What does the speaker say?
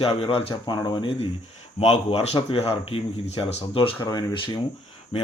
ఆ వివరాలు చెప్పనడం అనేది మాకు అర్షత్ విహార్ టీంకి ఇది చాలా సంతోషకరమైన విషయం. మేము.